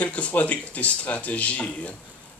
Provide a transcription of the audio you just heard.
Quelquefois des stratégies.